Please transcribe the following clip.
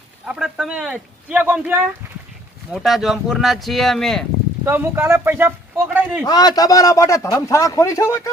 આપણે તમે ચિયા ગામથી આયા? મોટા જોમપુરના જ છીએ અમે. તો હું કાલે પૈસા પકડાઈ દઈશ. હા, તમારા માટે ધર્મશાળા ખોલી છે.